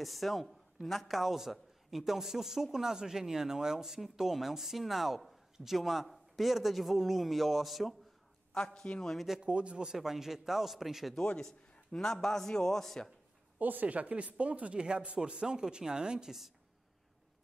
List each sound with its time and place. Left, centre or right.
0.0 s a man's voice: centre
8.5 s a man's voice: centre
9.1 s a man's voice: centre
9.4 s speech: right
9.9 s a man's voice: centre
11.7 s a man's voice: centre
13.6 s speech: right; by 16.5 s centre